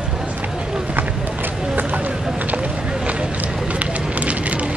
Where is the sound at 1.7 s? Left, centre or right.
Right.